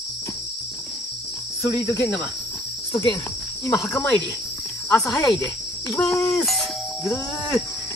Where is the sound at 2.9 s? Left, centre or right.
Left.